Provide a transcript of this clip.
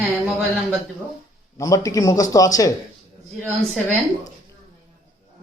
হ্যাঁ, mobile number দেবো। নাম্বারটি কি মুখস্থ আছে? 017।